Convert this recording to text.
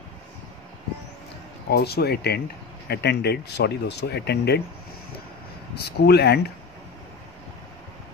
Also attended, sorry दोस्तों, attended school and